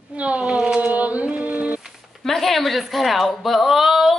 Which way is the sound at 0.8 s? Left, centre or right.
Right.